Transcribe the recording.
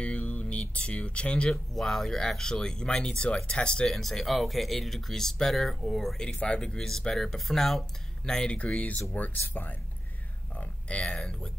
You need to change it while you're actually, you might need to like test it and say, oh, okay, 80 degrees is better or 85 degrees is better, but for now, 90 degrees works fine. And with